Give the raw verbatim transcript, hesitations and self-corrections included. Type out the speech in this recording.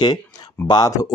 বাঁধ।